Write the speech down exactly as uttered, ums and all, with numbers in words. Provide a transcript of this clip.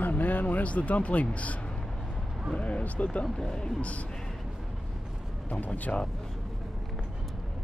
On, man, where's the dumplings? Where's the dumplings? Dumpling shop.